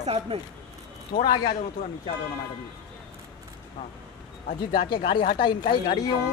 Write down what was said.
साथ में। थोड़ा आगे आ जाओ, थोड़ा नीचे आ जाओ ना मैडम जी। हाँ अजीत जाके गाड़ी हटा, इनका ही गाड़ी है वो।